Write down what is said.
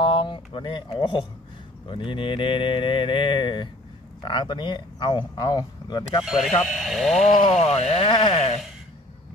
ตัวนี้โอ้ ตัวนี้นี่นี่นี่นี่นี่ ช้างตัวนี้เอาตัวนี้ครับเปิดเลยครับโอ้ เนี่ย